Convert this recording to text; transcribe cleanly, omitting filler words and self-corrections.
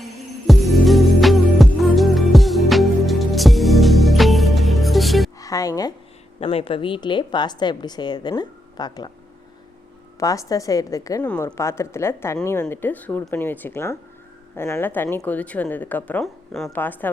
ஹாய்ங்க, நம்ம இப்போ வீட்டிலே பாஸ்தா எப்படி செய்கிறதுன்னு பார்க்கலாம். பாஸ்தா செய்கிறதுக்கு நம்ம ஒரு பாத்திரத்தில் தண்ணி வந்துட்டு சூடு பண்ணி வச்சுக்கலாம். அது நல்லா தண்ணி கொதித்து வந்ததுக்கப்புறம் நம்ம பாஸ்தா.